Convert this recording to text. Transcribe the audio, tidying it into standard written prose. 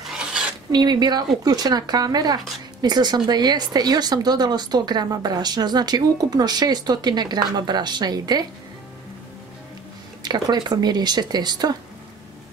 Nije mi bila uključena kamera, mislila sam da jeste, još sam dodala 100 grama brašna, znači ukupno 600 grama brašna ide. Kako lepo miriše testo.